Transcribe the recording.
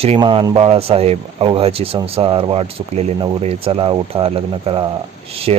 श्रीमान बाळासाहेब, अवघाची संसार, वाट चुकलेले नवरे, चला उठा लग्न करा. शेर.